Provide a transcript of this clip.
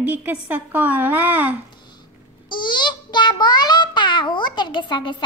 Pergi ke sekolah. Ih, gak boleh tahu tergesa-gesa.